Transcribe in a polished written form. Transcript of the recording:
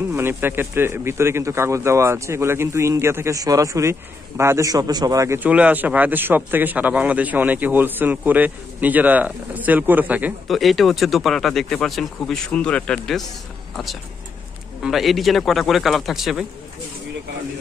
মানে প্যাকেটের ভিতরে কিন্তু কাগজ দেওয়া আছে। এগুলো কিন্তু ইন্ডিয়া থেকে সরাসরি ভাইদের শপে সবার আগে চলে আসে। ভাইদের শপ থেকে সারা বাংলাদেশে অনেকে হোলসেল করে নিজেরা সেল করে থাকে। তো এইটা হচ্ছে দোপাট্টাটা, দেখতে পাচ্ছেন খুবই সুন্দর একটা ড্রেস। আচ্ছা, আমরা এই ডিজাইনে কটা করে কালার থাকছে ভাই?